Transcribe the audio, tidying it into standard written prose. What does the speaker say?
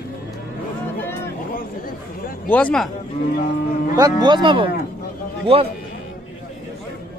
Буаз ма? Брат, буаз ма бұл? Буаз.